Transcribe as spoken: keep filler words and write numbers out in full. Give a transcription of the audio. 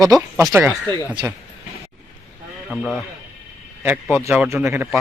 কত? পাঁচ টাকা। আচ্ছা, আমরা এক পথ যাওয়ার জন্য এখানে।